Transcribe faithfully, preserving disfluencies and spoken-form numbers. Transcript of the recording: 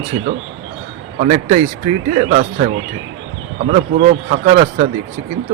ছিল, অনেকটা স্পিডে রাস্তায় ওঠে। আমরা পুরো ফাঁকা রাস্তা দেখছি, কিন্তু।